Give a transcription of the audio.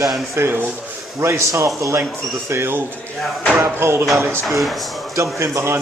Downfield, race half the length of the field, grab hold of Alex Goode, dump him behind.